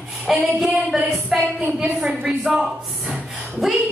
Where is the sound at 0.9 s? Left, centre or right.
Centre.